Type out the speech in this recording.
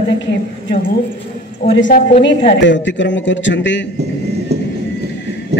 ପଦକ୍ଷେପ ଯୋଗୁଁ ଓଡ଼ିଶା ପୁଣି ଥରେ ଅତିକ୍ରମ କରୁଛନ୍ତି।